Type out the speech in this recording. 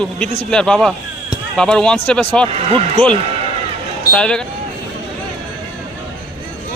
বিদেশি প্লেয়ার বাবা, বাবার ওয়ান স্টেপে শট, গুড গোল।